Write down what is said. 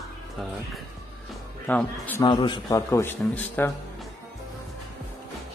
Так. Там снаружи парковочные места.